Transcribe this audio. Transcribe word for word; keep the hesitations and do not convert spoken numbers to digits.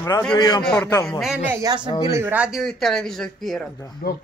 Radio, imam portal moj. Ne, ne, ja sam bila i u radiju i u televiziji Pirot. Da.